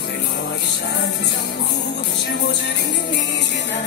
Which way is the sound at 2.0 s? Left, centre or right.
Left.